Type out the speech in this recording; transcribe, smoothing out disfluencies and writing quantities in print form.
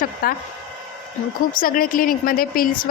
शकता, खूप सगळे क्लिनिकमध्ये पिल्स.